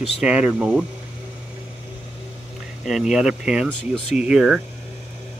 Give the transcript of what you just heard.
To standard mode. And then the other pins you'll see here.